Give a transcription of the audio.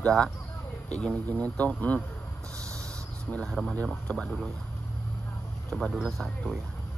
Kayak gini-gini tuh. Bismillahirrahmanirrahim. Coba dulu ya. Coba dulu satu ya.